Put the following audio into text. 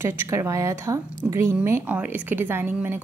Stitch करवाया था green में और इसकी डिज़ाइनिंग मैंने।